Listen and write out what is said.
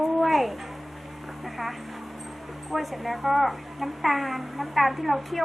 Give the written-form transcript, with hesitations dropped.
ล้วย นะคะ กล้วยเสร็จแล้วก็น้ำตาลที่เราเคี่ยว